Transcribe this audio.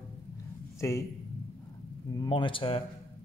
The monitor.